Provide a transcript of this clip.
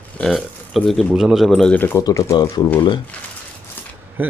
আপনাদেরকে বোঝানো যাবে না যে এটা কতটা পাওয়ারফুল বলে। হ্যাঁ।